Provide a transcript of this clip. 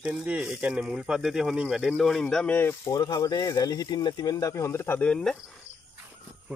එතෙන්දී ඒ කියන්නේ මුල් පද්ධතිය හොඳින් වැඩෙන්න ඕන හින්දා මේ පොර කවරේ රැලි හිටින්න නැති වෙන්න අපි හොඳට තද වෙන්න.